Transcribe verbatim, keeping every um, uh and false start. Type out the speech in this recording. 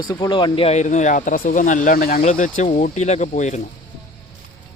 Useful വണ്ടിയായിരുന്നു. യാത്രാസുഖം നല്ലതാണ്. ഞങ്ങളിത് വെച്ച് ഊട്ടിയിലൊക്കെ പോയിരുന്നു.